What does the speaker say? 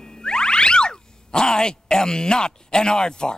I am not an aardvark.